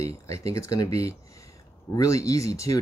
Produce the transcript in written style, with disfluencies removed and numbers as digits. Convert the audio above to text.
I think it's going to be really easy too.